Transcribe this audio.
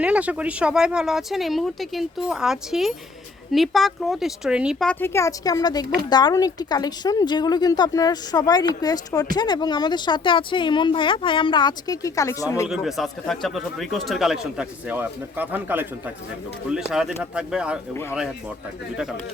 আশা করি সবাই ভালো আছেন। এই মুহূর্তে কিন্তু আছি নিপা ক্লথ স্টোরে। নিপা থেকে আজকে আমরা দেখব দারুণ একটি কালেকশন, যেগুলো কিন্তু আপনারা সবাই রিকোয়েস্ট করছেন এবং আমাদের সাথে আছে ইমন ভাইয়া। ভাই, আমরা আজকে কি কালেকশন দেখব? আজকে থাকছে আপনার সব রিকোয়েস্টের কালেকশন থাকছে, আপনার কাথান কালেকশন থাকছে, একদম ফুললি 3.5 হাত থাকবে আর এবং 2.5 হাত বড় থাকবে, দুইটা কালেকশন।